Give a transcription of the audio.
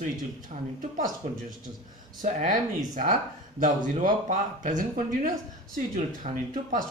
So it will turn into past continuous tense. So am, is, are, the auxiliary verb present continuous, so it will turn into past.